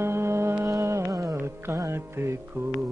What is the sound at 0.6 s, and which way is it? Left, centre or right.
Music, right.